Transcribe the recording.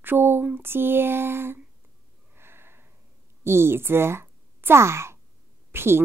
中间。椅子在平。